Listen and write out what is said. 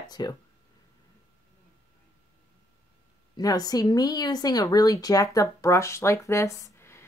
To. Now, see, me using a really jacked up brush like this,